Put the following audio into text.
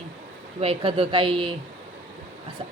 किंवा एखादं काही असं.